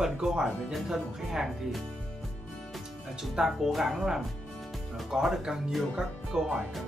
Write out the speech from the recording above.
Phần câu hỏi về nhân thân của khách hàng thì chúng ta cố gắng là có được càng nhiều các câu hỏi càng.